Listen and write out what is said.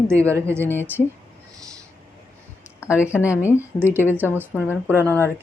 দুইবারে ভেজে নিয়েছি। আর এখানে আমি 2 টেবিল চামচ পরিমাণ কোরানো নারকেল।